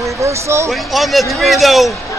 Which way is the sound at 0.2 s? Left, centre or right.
Right.